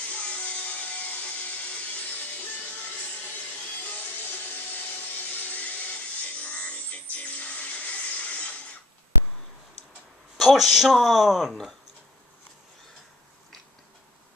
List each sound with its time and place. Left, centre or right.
0.0 s music: left
3.8 s music: left
5.3 s a sound: left
6.4 s music: left
10.3 s speech: centre